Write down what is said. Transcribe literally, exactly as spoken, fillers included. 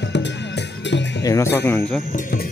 हेर्न सक्नुहुन्छ।